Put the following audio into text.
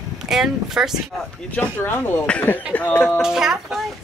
And first, You jumped around a little bit. Catholic.